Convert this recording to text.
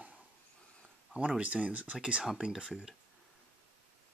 I wonder what he's doing. It's like he's humping the food.